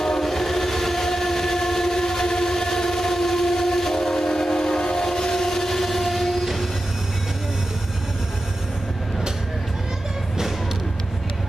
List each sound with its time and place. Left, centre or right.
0.0 s train: centre